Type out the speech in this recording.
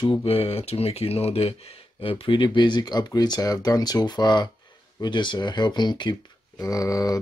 To make you know the pretty basic upgrades I have done so far, which is helping keep.